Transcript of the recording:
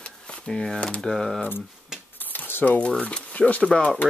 And so we're just about ready.